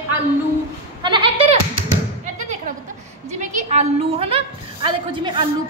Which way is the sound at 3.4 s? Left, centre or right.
Right.